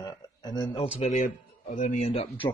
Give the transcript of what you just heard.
And then ultimately I'd only end up dropping.